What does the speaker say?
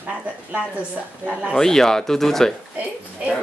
拉着手，拉拉手。哎呀，嘟嘟嘴。哎哎。